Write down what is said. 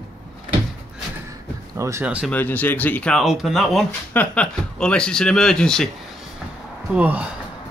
Obviously that's emergency exit, you can't open that one unless it's an emergency. Oh.